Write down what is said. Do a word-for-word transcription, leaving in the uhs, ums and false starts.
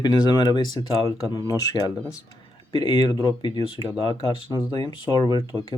Hepinize merhaba, Tahayyül kanalına hoş geldiniz. Bir airdrop videosuyla daha karşınızdayım. Server Token.